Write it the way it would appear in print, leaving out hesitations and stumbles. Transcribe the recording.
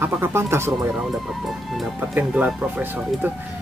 Apakah pantas Rhoma Irama mendapatkan gelar profesor itu?